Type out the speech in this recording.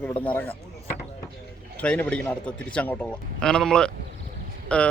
ഇവിടെ നിന്ന് ഇറങ്ങാം. ട്രെയിൻ പിടിക്കണം അടുത്ത് തിരിച്ചങ്ങോട്ടുള്ള. അങ്ങനെ നമ്മൾ